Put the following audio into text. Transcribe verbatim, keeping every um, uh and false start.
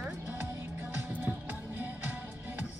Party going, not one hair out of place.